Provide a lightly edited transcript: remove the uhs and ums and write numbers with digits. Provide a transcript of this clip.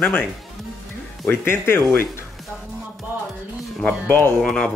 Né, mãe? 88. Tava uma bolinha. Uma bolona, uma